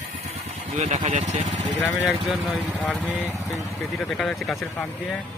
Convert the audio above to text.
দূরে দেখা যাচ্ছে। এই গ্রামের একজন ওই আর্মি পেটিটা দেখা যাচ্ছে গাছের ফাঁক দিয়ে।